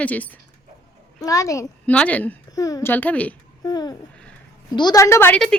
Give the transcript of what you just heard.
খেয়েছিস? নরেন। নজেন। জল খাবি? হুম। দুদণ্ড বাড়িতে।